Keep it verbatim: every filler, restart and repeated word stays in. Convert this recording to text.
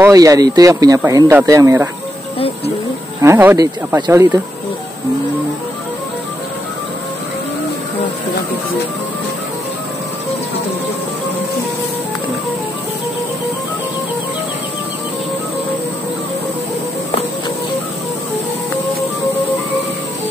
Oh iya, itu yang punya Pak Hendra atau yang merah. Eh, ini. Hah? Oh, di apa coli itu? Hmm. Oh, sudah.